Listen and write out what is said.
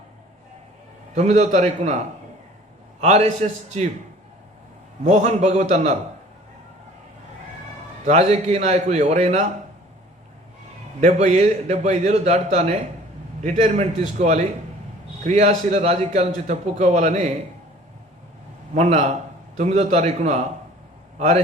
9వ తారీఖున RSS chief Mohan Bhagwat అన్నారు. రాజకీయ నాయకులు ఎవరైనా 75 ఏళ్ళు దాటుతానే రిటైర్మెంట్ తీసుకోవాలి, క్రియాశీల రాజకీయాల నుంచి తప్పుకోవాలని మొన్న 9వ తారీఖున.